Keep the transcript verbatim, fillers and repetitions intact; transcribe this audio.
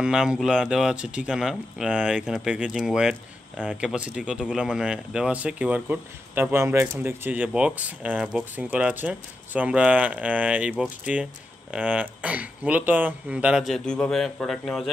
নামগুলা দেওয়া আছে, ঠিকানা, এখানে packaging, wait, capacity কতগুলো মানে দেওয়া আছে, কিউআর কোড। তারপর আমরা এখন দেখছি যে বক্স বক্সিং করা আছে। সো আমরা এই বক্সটি মূলত দ্বারা যে দুইভাবে প্রোডাক্ট নেওয়া যায়।